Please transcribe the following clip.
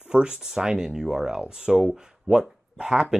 first sign-in URL. So what happened